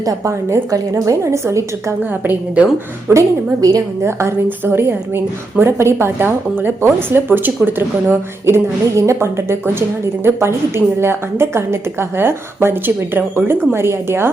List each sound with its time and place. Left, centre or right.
0.0 s a woman's voice: right
3.1 s a woman's voice: right
4.0 s a woman's voice: right
4.4 s a woman's voice: right